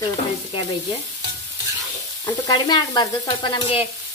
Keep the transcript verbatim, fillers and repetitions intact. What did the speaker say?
Friends cabbage ಅಂತೂ ಕಡಿಮೆ ಆಗಬಾರ್ದು, ಸ್ವಲ್ಪ ನಮಗೆ.